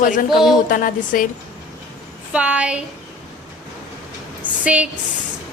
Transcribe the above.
वजन कमी होताना दिसेल. 5, 6.